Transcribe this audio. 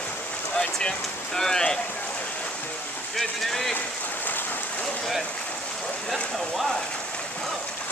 All right, Tim. All right. Good, Timmy. Good. Yeah, why?